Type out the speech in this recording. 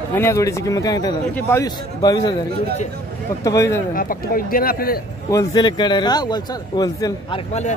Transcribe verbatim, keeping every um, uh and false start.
आणि या जोडीची किंमत काय सांगताय? बावीस. बावीस हजार. जोडीचे. फक्त बावीस हजार. हा, फक्त बावीस देणार आपल्याला. होलसेल एक काय? हा, होलसेल. होलसेल. अरे.